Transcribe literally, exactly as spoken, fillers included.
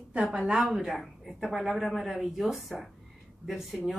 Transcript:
Esta palabra, esta palabra maravillosa del Señor.